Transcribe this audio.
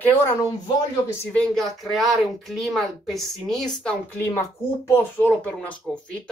Che ora non voglio che si venga a creare un clima pessimista, un clima cupo solo per una sconfitta.